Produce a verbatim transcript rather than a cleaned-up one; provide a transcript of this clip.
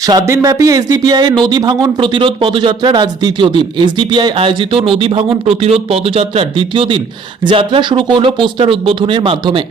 সাত দিন ব্যাপী এসডিপিআই এর নদী ভাঙন প্রতিরোধ পদযাত্রার আজ দ্বিতীয় দিন। এসডিপিআই আয়োজিত নদী ভাঙন প্রতিরোধ পদযাত্রার দ্বিতীয় দিন যাত্রা শুরু করল পোস্টার উদ্বোধনের মাধ্যমে।